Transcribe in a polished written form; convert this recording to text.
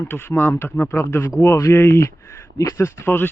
Mam tak naprawdę w głowie i chcę stworzyć.